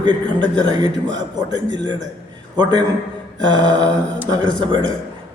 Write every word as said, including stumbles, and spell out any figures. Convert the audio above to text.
കണ്ടഞ്ചിറ ഏറ്റുമാ കോട്ടയം ജില്ലയുടെ, കോട്ടയം നഗരസഭയുടെ.